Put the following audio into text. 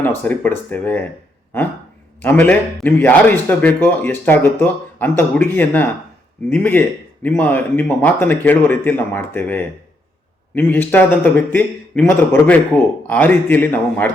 ನಾವು ಸರಿಪಡಿಸ್ತೇವೆ. ಹಾಂ, ಆಮೇಲೆ ನಿಮ್ಗೆ ಯಾರು ಇಷ್ಟ ಬೇಕೋ, ಎಷ್ಟಾಗುತ್ತೋ ಅಂಥ ಹುಡುಗಿಯನ್ನು ನಿಮಗೆ ನಿಮ್ಮ ನಿಮ್ಮ ಮಾತನ್ನು ಕೇಳುವ ರೀತಿಯಲ್ಲಿ ನಾವು ಮಾಡ್ತೇವೆ. ನಿಮ್ಗೆ ಇಷ್ಟ ಆದಂಥ ವ್ಯಕ್ತಿ ನಿಮ್ಮ ಹತ್ರ ಬರಬೇಕು, ಆ ರೀತಿಯಲ್ಲಿ ನಾವು ಮಾಡ್ತೇವೆ.